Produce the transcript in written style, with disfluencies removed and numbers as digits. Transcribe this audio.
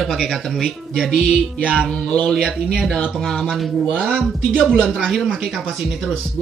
Pakai cotton wick. Jadi yang lo lihat ini adalah pengalaman gua 3 bulan terakhir pakai kapas ini terus.